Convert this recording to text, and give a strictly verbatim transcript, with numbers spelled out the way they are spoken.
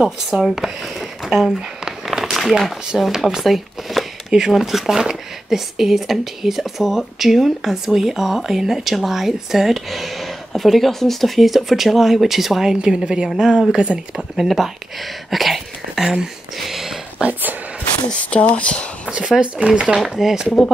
Stuff, so um yeah, so obviously usual empties bag. This is empties for June, as we are in July third. I've already got some stuff used up for July, which is why I'm doing the video now, because I need to put them in the bag. Okay, um, let's, let's start. So first I used up this bubble